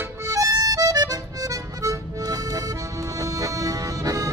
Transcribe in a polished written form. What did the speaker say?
(no speech)